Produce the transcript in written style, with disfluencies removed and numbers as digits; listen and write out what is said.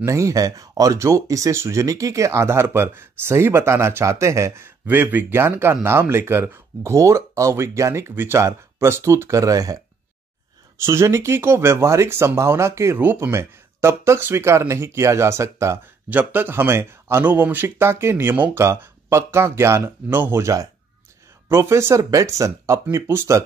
नहीं है और जो इसे सुजनिकी के आधार पर सही बताना चाहते हैं वे विज्ञान का नाम लेकर घोर अवैज्ञानिक विचार प्रस्तुत कर रहे हैं। सुजनिकी को व्यवहारिक संभावना के रूप में तब तक स्वीकार नहीं किया जा सकता जब तक हमें आनुवंशिकता के नियमों का पक्का ज्ञान न हो जाए। प्रोफेसर बेटसन अपनी पुस्तक।